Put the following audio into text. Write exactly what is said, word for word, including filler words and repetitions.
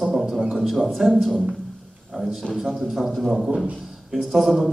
Osobą, która kończyła centrum, a więc w siedemdziesiątym czwartym roku, więc to.